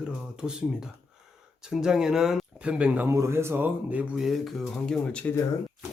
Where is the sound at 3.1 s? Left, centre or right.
Right.